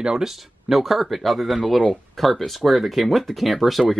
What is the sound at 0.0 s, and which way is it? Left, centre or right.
Speech, centre.